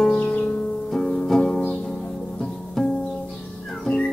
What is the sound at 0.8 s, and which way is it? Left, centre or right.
Music, centre.